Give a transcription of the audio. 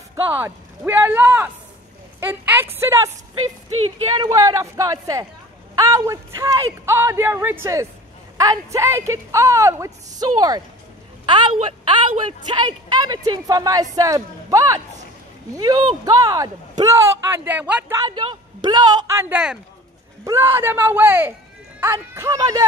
God. We are lost. In Exodus 15, hear the word of God say, I will take all their riches and take it all with sword. I will take everything for myself, but you, God, blow on them. What God do? Blow on them. Blow them away and cover them.